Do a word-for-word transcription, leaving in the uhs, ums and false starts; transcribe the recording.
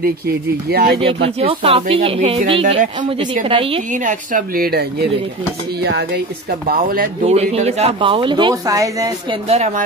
देखिए जी, ये आ गया ये देख लीजिए, और बत्तीस सौ रुपए का काफी heavy meat grinder है। इसके मुझे दिख रहा है ये। तीन एक्स्ट्रा ब्लेड है, ये देखिए ये देख लीजिए, ये आ गई। इसका बाउल है दो लीटर का, बाउल है, दो साइज है इसके अंदर हमारे।